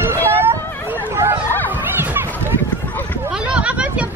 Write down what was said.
Hallo, aber.